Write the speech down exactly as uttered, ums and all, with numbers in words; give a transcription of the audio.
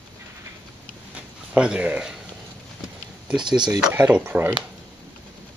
Hi there. This is a PaddlePro.